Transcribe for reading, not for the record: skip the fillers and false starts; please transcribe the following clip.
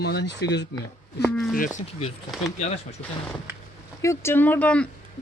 Dumandan hiçbir şey gözükmüyor. Işık tutacaksın ki gözüksün. Çok yanaşma, çok yanaşma. Yok canım, oradan.